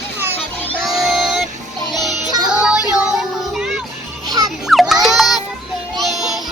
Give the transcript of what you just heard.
Happy birthday to you. Happy birthday.